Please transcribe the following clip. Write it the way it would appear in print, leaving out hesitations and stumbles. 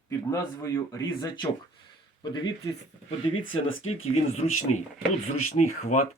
Під назвою різачок. Подивіться, наскільки він зручний. Тут зручний хват.